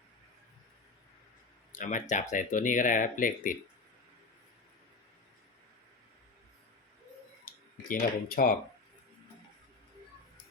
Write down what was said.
เอามาจับใส่ตัวนี้ก็ได้ครับเลขติด จริงๆแล้วผมชอบ